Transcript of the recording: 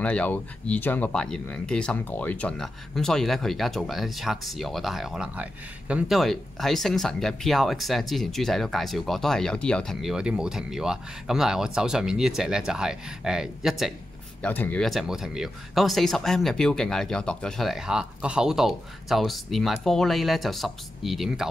咧有意將個8200機芯改進啊，咁所以咧佢而家做緊一啲測試，我覺得係可能係咁，因為喺星辰嘅 PRX 咧，之前豬仔都介紹過，都係有啲有停秒，有啲冇停秒啊。咁但係我手上面呢一隻咧就係一隻有停秒，一隻冇停秒。咁40 mm 嘅錶徑啊，你見我度咗出嚟嚇，個厚度就連埋玻璃咧就12.9。